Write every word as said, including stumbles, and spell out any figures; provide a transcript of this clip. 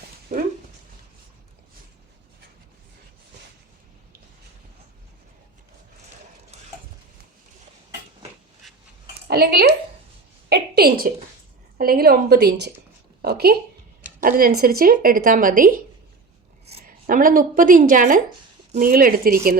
അല്ലെങ്കിൽ എട്ട് ഇഞ്ച് അല്ലെങ്കിൽ ഒമ്പത് ഇഞ്ച്. ഓക്കെ, അതിനനുസരിച്ച് എടുത്താൽ മതി. നമ്മൾ മുപ്പത് ഇഞ്ചാണ് നീളം എടുത്തിരിക്കുന്നത്.